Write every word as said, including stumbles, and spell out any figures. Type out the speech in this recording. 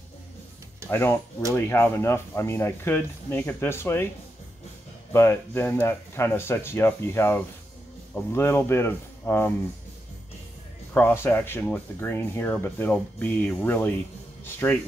I don't really have enough. I mean, I could make it this way, but then that kind of sets you up. You have a little bit of um, cross action with the grain here, but it'll be really straight.